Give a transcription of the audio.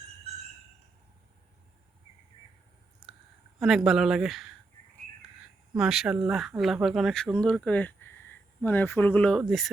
অনেক ভালো লাগে মাশাআল্লাহ। আল্লাহ পাক অনেক সুন্দর করে মানে ফুলগুলো দিছে।